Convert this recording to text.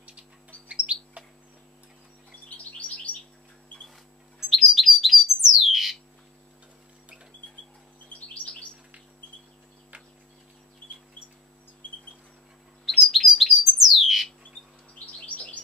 (no speech)